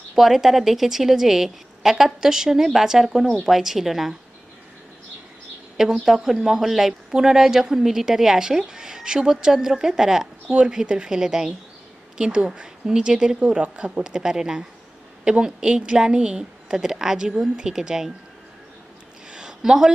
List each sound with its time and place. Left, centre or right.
0.1 s speech: centre
6.0 s speech: centre
14.2 s speech: centre
19.3 s a sound: centre